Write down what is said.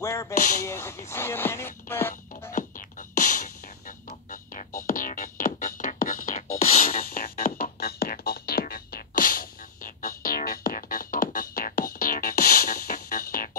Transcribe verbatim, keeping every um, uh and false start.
Where Bebe is. If you see him anywhere.